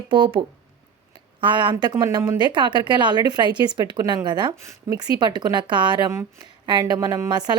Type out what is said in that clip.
పోపు అంతకు ముందే కాకరకాయలు ఆల్రెడీ ఫ్రై చేసి పెట్టుకున్నాం కదా, మిక్సీ పట్టుకున్న కారం అండ్ మనం మసాలా.